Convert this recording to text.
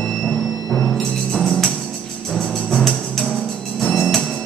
(no speech)